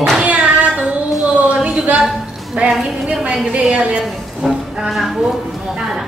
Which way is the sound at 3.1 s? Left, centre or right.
Right.